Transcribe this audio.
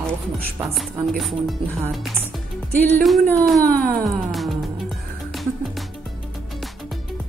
Auch noch Spaß dran gefunden hat. Die Luna!